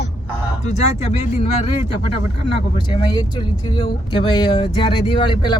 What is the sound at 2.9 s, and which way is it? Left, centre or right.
Speech, centre.